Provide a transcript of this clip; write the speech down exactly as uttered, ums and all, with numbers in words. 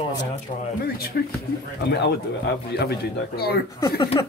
Man, I tried. I'm only joking. I mean, I would do it. I have the, I have a G deck. No.